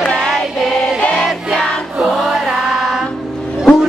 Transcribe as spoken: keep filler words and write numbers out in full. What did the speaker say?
Vorrei vederti ancora.